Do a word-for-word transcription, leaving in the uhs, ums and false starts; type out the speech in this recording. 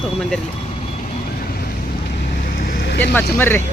ತೊಗೊಂಬಂದಿರಲಿ. ಏನು ಮಚ್ಚಮರ್ರಿ.